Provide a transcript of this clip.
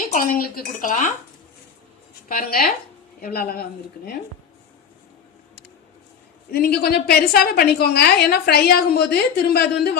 குழந்தைங்களுக்கு கொடுக்கலாம். பாருங்க எவ்வளோ அழகாக வந்திருக்குன்னு. இது நீங்கள் கொஞ்சம் பெருசாகவே பண்ணிக்கோங்க. ஏன்னா ஃப்ரை ஆகும்போது திரும்ப அது வந்து